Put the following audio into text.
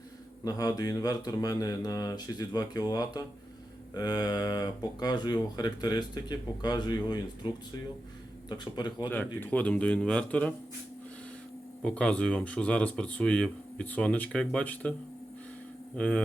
Нагадую, інвертор у мене на 6,2 кВт. Покажу його характеристики, покажу його інструкцію. Так що переходимо. Так, підходимо до інвертора. Показую вам, що зараз працює від сонечка, як бачите.